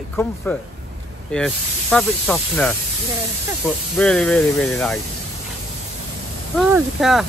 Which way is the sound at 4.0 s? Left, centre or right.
Centre.